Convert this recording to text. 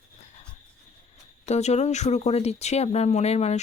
তো চলুন শুরু করে দিচ্ছি আপনার মনের মানুষ।